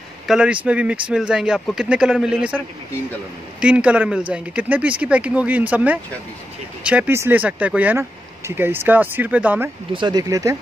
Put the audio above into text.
Colour इसमें भी mix मिल जाएंगे आपको। कितने कलर मिलेंगे सर? 3 कलर मिलेंगे। 3 कलर मिल जाएंगे। कितने पीस की पैकिंग होगी इन सब में? 6 पीस। 6 पीस ले सकता है कोई, है ना। ठीक है, इसका 80 रुपये दाम है। दूसरा देख लेते हैं।